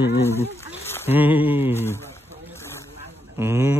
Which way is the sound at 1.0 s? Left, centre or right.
Centre.